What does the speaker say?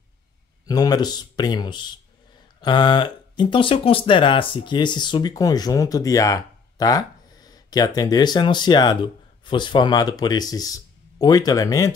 Números primos. Então, se eu considerasse que esse subconjunto de A, tá, que atendeu esse enunciado, fosse formado por esses 8 elementos,